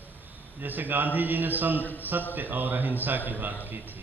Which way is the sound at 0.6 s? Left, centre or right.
Right.